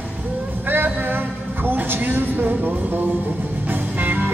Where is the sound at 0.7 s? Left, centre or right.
Right.